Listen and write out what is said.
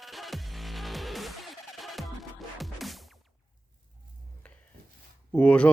Ułożono.